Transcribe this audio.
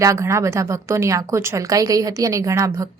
ઘણા બધા ભક્તોની આંખો છલકાઈ ગઈ હતી અને ઘણા ભક્તો.